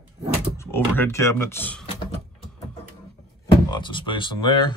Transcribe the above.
Some overhead cabinets. Lots of space in there.